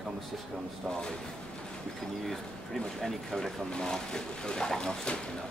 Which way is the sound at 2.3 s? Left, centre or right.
Centre.